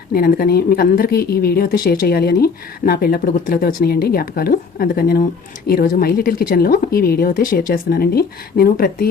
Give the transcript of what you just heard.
నేను అందుకని మీకు అందరికీ ఈ వీడియో అయితే షేర్ చేయాలి అని నా పెళ్ళప్పుడు గుర్తులైతే వచ్చినాయండి, జ్ఞాపకాలు. అందుకని నేను ఈరోజు my little కిచెన్లో ఈ వీడియో అయితే షేర్ చేస్తున్నానండి. నేను ప్రతి